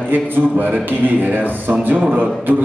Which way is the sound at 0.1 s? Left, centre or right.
Right.